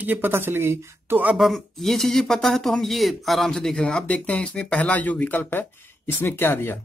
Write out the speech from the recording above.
चीजें पता चल गई। तो अब हम ये चीजें पता है तो हम ये आराम से देख रहे हैं। अब देखते हैं इसमें पहला जो विकल्प है इसमें क्या दिया।